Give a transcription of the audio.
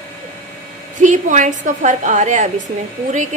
3 points का फर्क आ रहा है अब इसमें, पूरे के।